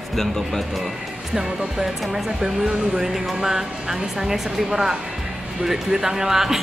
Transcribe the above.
Sedang tobat toh. Sedang tobat, SMS bamu nunggu ning omah, nangis-nangis ngerti ora? Golek duit angel.